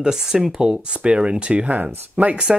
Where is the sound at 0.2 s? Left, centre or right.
Centre.